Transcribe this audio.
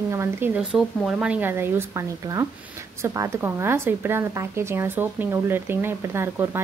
நீங்கள் வந்துட்டு இந்த சோப் மூலமாக நீங்கள் அதை யூஸ் பண்ணிக்கலாம். ஸோ பார்த்துக்கோங்க. ஸோ இப்படி தான் அந்த பேக்கேஜிங், அந்த சோப் நீங்கள் உள்ளே எடுத்திங்கன்னா இப்படி தான் இருக்கும். ஒரு மாதிரி.